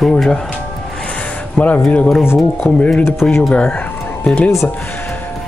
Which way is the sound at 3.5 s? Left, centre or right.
Left.